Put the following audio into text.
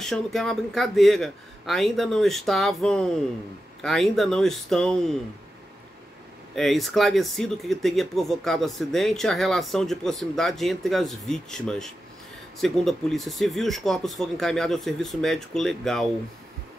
Achando que era uma brincadeira. Ainda não estão esclarecido o que teria provocado o acidente e a relação de proximidade entre as vítimas. Segundo a Polícia Civil, os corpos foram encaminhados ao serviço médico legal.